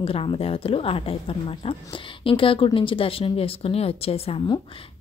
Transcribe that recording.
గ్రామ దేవతలు ఆ టైప్ అనమాట. ఇంకా గుడి నుంచి దర్శనం చేసుకుని వచ్చేసాము.